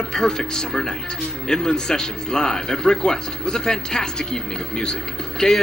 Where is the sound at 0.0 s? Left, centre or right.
Centre.